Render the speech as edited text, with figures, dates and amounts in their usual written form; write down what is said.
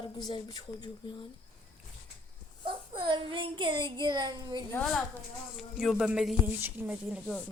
Güzel bir çocuk yani. Sana bin kere giren Melih. Ne alaka ya? Yo, ben Melih'in hiç girmediğini görmedim.